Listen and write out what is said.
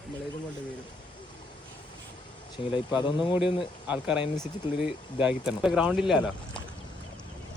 നമ്മളേതും കൊണ്ട് വരും. പക്ഷേ ഇപ്പം അതൊന്നും കൂടി ഒന്ന് ആൾക്കാർ അതിനനുസരിച്ചിട്ടുള്ളൊരു ഇതാക്കി തരണം. ഗ്രൗണ്ട് ഇല്ലല്ലോ.